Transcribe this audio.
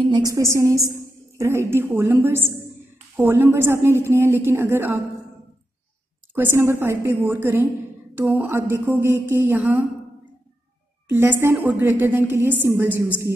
Next question is write the whole numbers. Whole numbers आपने लिखने हैं, लेकिन अगर आप क्वेश्चन नंबर 5 पे गौर करें तो आप देखोगे कि यहाँ लेस देन और ग्रेटर देन के लिए सिंबल्स यूज़ किए।